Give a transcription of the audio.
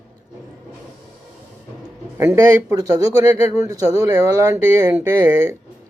అంటే ఇప్పుడు చదువుకునేటటువంటి చదువులు ఎలాంటివి అంటే,